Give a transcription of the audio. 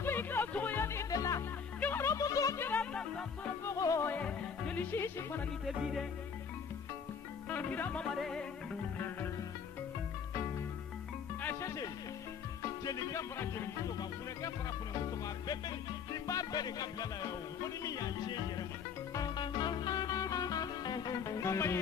I ka cogoya nin de la, ɲɔgɔnmuso kɛra tantan somɔgɔ ye, jeli sisi fana ni tɛ bi dɛ. Kira Mamade. Ɛ Sese, jelikɛ fara jelimuso kan, funɛkɛ fara funɛmuso kan, a bɛɛ bɛ nin b'a bɛɛ de ka bila la yan o, fo ni min y'a tiɲɛ i yɛrɛ ma. N ko.